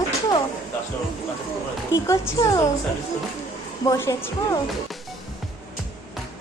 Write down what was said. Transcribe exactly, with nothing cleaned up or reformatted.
করছো? কি করছো? বসেছো?